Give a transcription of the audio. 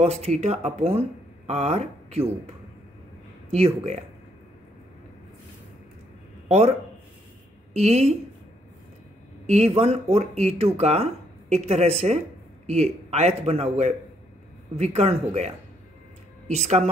Cos theta upon r cube, ये हो गया। और E1 और E2 का एक तरह से ये आयत बना हुआ है, विकर्ण हो गया। इसका।